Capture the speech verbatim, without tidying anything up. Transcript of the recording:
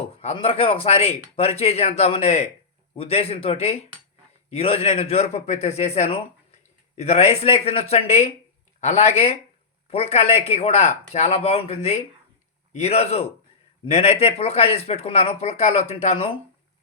అందరికీ ఒకసారి పరిచయం చేద్దామనే ఉద్దేశంతో ఈరోజు నేను జోరుపప్పు అయితే చేశాను. ఇది రైస్ లేక తినొచ్చండి, అలాగే పుల్కా లేకి కూడా చాలా బాగుంటుంది. ఈరోజు నేనైతే పుల్కా చేసి పెట్టుకున్నాను, పుల్కాలో తింటాను.